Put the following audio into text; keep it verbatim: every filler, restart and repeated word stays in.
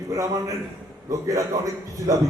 রহমানের লোকেরা তো অনেক কিছু দাবি।